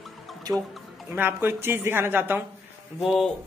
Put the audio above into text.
जो मैं आपको एक चीज़ दिखाना चाहता हूँ वो।